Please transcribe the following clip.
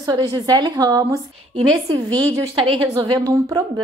Professora Gisele Ramos e nesse vídeo eu estarei resolvendo um problema.